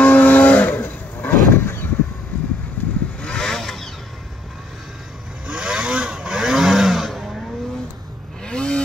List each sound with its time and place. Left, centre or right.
0.0 s vehicle: left
2.8 s vehicle: left
3.2 s vehicle: left
3.4 s vehicle: centre
5.5 s vehicle: right; by 7.2 s centre
8.5 s vehicle: left